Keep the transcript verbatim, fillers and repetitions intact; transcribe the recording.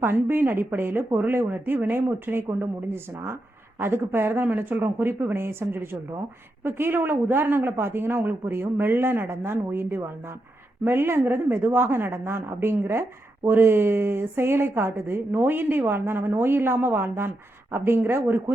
பண்பின் அடிப்படையில் பொருளை உணர்த்தி வினை முற்றினை கொண்டு முடிஞ்சிச்சுன்னா அதுக்கு பேர் தான் நம்ம என்ன சொல்கிறோம்? குறிப்பு வினையெச்சம்னு சொல்லி சொல்கிறோம். இப்போ கீழே உள்ள உதாரணங்களை பார்த்தீங்கன்னா உங்களுக்கு புரியும். மெல்ல நடந்தான், நோயின்றி வாழ்ந்தான். மெல்லங்கிறது மெதுவாக நடந்தான் அப்படிங்கிற ஒரு செயலை காட்டுது. நோயின்றி வாழ்ந்தான், நம்ம நோய் இல்லாமல் வாழ்ந்தான் அப்படிங்கிற ஒரு.